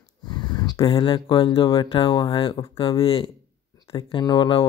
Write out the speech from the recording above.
पहले कॉइल जो बैठा हुआ है उसका भी सेकंड वाला।